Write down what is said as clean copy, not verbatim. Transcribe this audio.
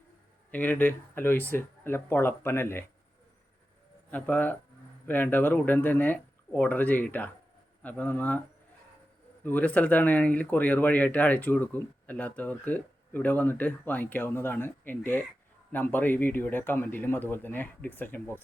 എങ്ങനെയുണ്ട് അലോയ്സ്? നല്ല പൊളപ്പനല്ലേ? അപ്പോൾ വേണ്ടവർ ഉടൻ തന്നെ ഓർഡർ ചെയ്യട്ടാ. അപ്പോൾ നമ്മൾ ദൂരെ സ്ഥലത്താണെങ്കിൽ കൊറിയർ വഴിയായിട്ട് അയച്ചു കൊടുക്കും. അല്ലാത്തവർക്ക് ഇവിടെ വന്നിട്ട് വാങ്ങിക്കാവുന്നതാണ്. എന്റെ നമ്പർ ഈ വീഡിയോയുടെ കമൻറ്റിലും അതുപോലെ തന്നെ ഡിസ്ക്രിപ്ഷൻ ബോക്സിലും.